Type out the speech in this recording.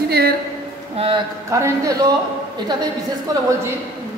Current এলো, এটাতে বিশেষ করে বলছি।